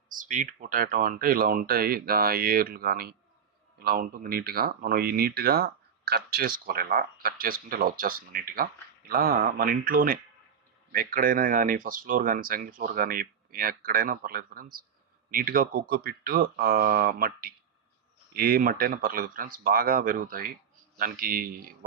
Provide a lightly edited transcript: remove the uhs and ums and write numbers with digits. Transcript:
Sweet potato అంటే ఇలా ఉంటాయి. ఏర్లు కానీ ఇలా ఉంటుంది నీట్గా. మనం ఈ నీట్గా కట్ చేసుకోవాలి. ఇలా కట్ చేసుకుంటే ఇలా వచ్చేస్తుంది నీట్గా. ఇలా మన ఇంట్లోనే ఎక్కడైనా కానీ, ఫస్ట్ ఫ్లోర్ కానీ సెకండ్ ఫ్లోర్ కానీ ఎక్కడైనా పర్లేదు ఫ్రెండ్స్. నీట్గా కోకోపిట్, మట్టి, ఏ మట్టి అయినా పర్లేదు ఫ్రెండ్స్, బాగా పెరుగుతాయి. దానికి.